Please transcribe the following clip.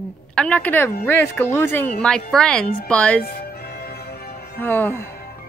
I'm not gonna risk losing my friends, Buzz. Oh.